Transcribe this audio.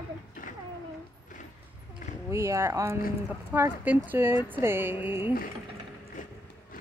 We are on the park venture today.